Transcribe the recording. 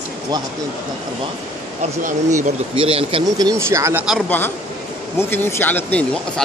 1 2 3 4. أرجل الأمامية برضه كبيرة، يعني كان ممكن يمشي على 4، ممكن يمشي على 2، يوقف على.